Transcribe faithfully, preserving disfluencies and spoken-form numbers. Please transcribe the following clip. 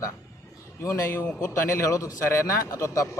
ಇವನ ಇವು ಕೂತು ಅನಿಲ್ ಹೇಳೋದು ಸರಿನಾ ಅಥವಾ ತಪ್ಪ?